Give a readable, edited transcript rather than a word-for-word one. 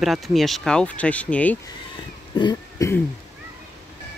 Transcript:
Brat mieszkał wcześniej.